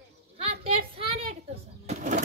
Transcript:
Ha, dershaneye git o zaman.